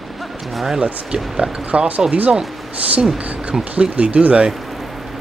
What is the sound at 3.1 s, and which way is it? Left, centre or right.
Speech, right.